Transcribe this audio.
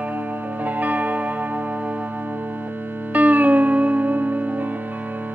(no speech)